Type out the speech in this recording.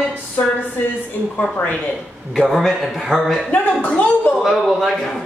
Services Incorporated. Government Empowerment? No, no, global. Global, not government.